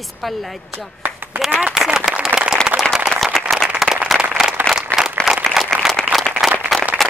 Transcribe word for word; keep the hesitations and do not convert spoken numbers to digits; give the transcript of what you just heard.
Spalleggia. Grazie a tutti, grazie.